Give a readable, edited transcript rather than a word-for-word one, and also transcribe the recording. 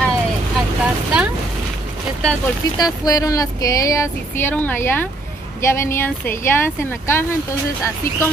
Acá está. Estas bolsitas fueron las que ellas hicieron allá. Ya venían selladas en la caja, entonces así como